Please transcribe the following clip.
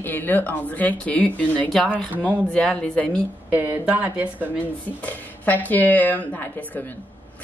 Et là, on dirait qu'il y a eu une guerre mondiale, les amis, dans la pièce commune ici. Fait que, dans la pièce commune.